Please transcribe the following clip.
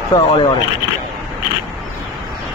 Sir, ole, ole.